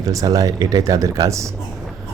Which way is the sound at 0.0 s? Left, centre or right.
Right.